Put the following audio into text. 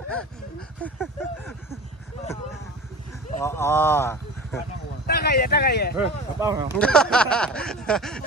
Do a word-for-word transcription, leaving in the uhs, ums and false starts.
อ๋อ ตั้งไงตั้งไง บ้าง